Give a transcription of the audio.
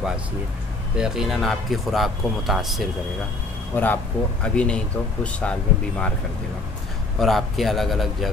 बासी है, तो यकीनन आपकी खुराक को मुतास्सिर करेगा और आपको अभी नहीं तो कुछ साल में बीमार कर देगा और आपके अलग अलग जगह।